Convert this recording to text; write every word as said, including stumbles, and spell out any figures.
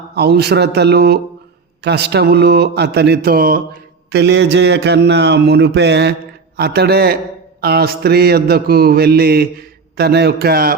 అవసరతలు, కష్టములు అతనితో తెలియజేయకన్నా మునుపే అతడే ఆ స్త్రీ యొద్దకు వెళ్ళి తన యొక్క.